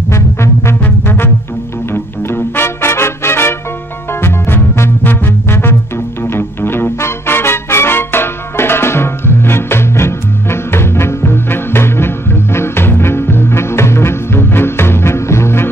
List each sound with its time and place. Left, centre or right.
0.1 s music: left
1.9 s music: left